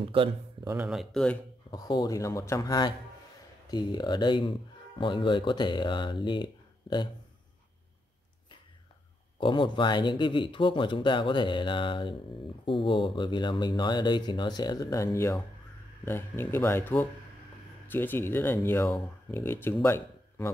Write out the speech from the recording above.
Cân, đó là loại tươi, và khô thì là 120. Thì ở đây mọi người có thể đây có một vài những cái vị thuốc mà chúng ta có thể là Google, bởi vì là mình nói ở đây thì nó sẽ rất là nhiều. Đây, những cái bài thuốc chữa trị rất là nhiều những cái chứng bệnh.